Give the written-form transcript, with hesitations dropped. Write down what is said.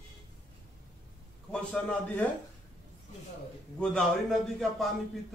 कौन सा नदी है? गोदावरी नदी का पानी पीते।